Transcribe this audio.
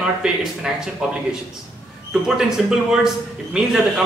Cannot pay its financial obligations. To put in simple words, it means that the